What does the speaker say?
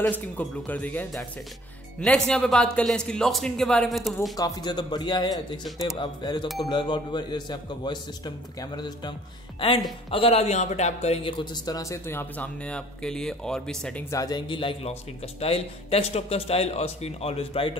Colour scheme को blue कर दिया गया है, that's it. Next यहाँ पे बात कर लें इसकी लॉक स्क्रीन के बारे में, तो वो काफ़ी ज़्यादा बढ़िया है। देख सकते हैं आप, पहले तो आपको ब्लर वॉलपेपर, इधर से आपका voice system, camera system, and अगर आप यहाँ पे टैप करेंगे कुछ इस तरह से तो यहाँ पे सामने आपके लिए और भी सेटिंग्स आ जाएंगी, like lock screen का स्टाइल, डेस्कटॉप का स्टाइल और screen always bright.